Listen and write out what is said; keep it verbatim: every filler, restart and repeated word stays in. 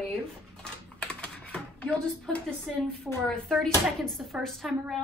You'll just put this in for thirty seconds the first time around.